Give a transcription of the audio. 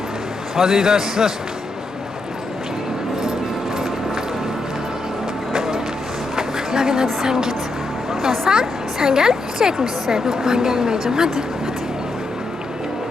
Hadi iyi dersler. Lavin hadi sen git. Ya sen? Sen gelmeyecek misin? Yok ben gelmeyeceğim. Hadi, hadi.